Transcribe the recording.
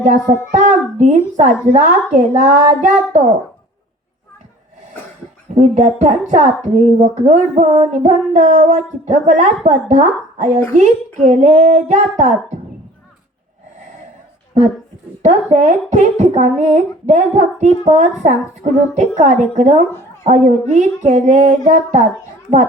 प्रजासत्ताक दिन साजरा केला जातो. विद्यार्थ्यांसाठी वक्तृत्व, निबंध व चित्रकला स्पर्धा आयोजित केले जातात. तसेच ठिकठिकाणी देशभक्तीपर सांस्कृतिक कार्यक्रम आयोजित केले जातात.